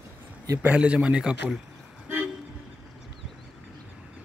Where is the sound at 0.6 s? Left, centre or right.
Centre.